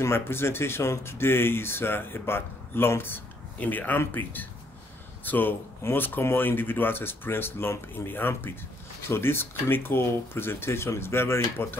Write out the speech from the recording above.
My presentation today is about lumps in the armpit. So most common individuals experience lump in the armpit. So this clinical presentation is very, very important.